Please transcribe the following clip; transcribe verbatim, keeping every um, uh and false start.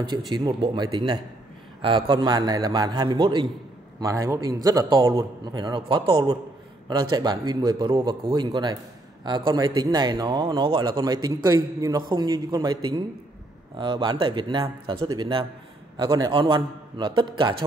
Triệu chín một bộ máy tính này. À, con màn này là màn hai mươi mốt inch, màn hai mươi mốt inch rất là to luôn, nó phải nói là quá to luôn. Nó đang chạy bản Win mười Pro và cấu hình con này. À, con máy tính này nó nó gọi là con máy tính cây, nhưng nó không như những con máy tính uh, bán tại Việt Nam, sản xuất tại Việt Nam. À, con này on one là tất cả trong.